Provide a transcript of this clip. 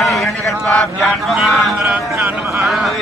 హిరణ్యగర్భాభ్యాం నమః.